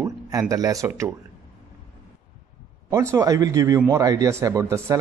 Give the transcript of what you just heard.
And the lasso tool. Also, I will give you more ideas about the